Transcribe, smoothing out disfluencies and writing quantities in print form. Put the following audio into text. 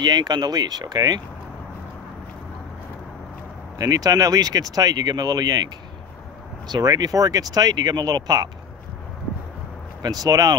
Yank on the leash, okay? Anytime that leash gets tight, you give him a little yank. So right before it gets tight, you give him a little pop. Then slow down.